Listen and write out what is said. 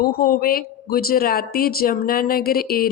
ہووے، گجراتی، یمنا نگر۔